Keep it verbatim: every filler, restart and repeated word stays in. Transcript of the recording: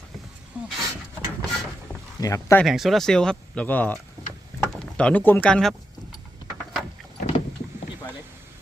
นี่ครับใต้แผงโซลาร์เซลล์ครับ แล้วก็ ต่ออนุกรมกันครับ พี่ปล่อยเลย